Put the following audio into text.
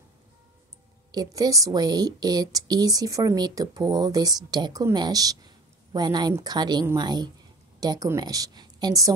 This way, it's easy for me to pull this Decomesh when I'm cutting my Decomesh. And so